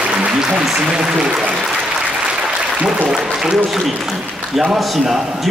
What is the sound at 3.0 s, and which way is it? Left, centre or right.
Applause, centre.